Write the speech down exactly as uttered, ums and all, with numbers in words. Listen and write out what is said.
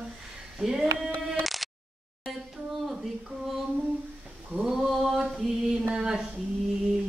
Και το δικό μου κόκκινα χείλη.